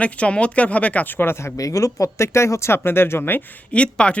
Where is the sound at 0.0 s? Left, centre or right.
Left.